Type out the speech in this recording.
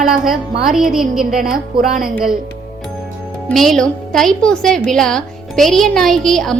நாளாக மாறியது என்கின்றன புராணங்கள். மேலும் தைப்பூச விழா பெரிய நாயகி.